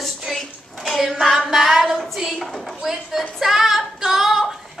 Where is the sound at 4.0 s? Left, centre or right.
Centre.